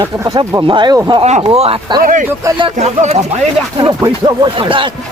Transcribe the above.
પછી ભમાયો, હા. ઓ, આ તારી જો કલર. ભમાઈ નાખવાનો પૈસા હોય.